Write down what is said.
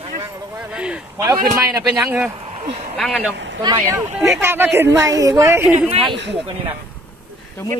หอยเอาขึ้นไม้นะเป็นหยังเหรอ ลังอันดอกต้นไม้อันนี้ นี่กลับมาขึ้นใหม่อีกเว้ย พันธุ์ปลูกอันนี้นะ เจ้ามือ